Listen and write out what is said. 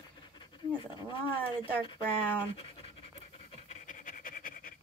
He has a lot of dark brown.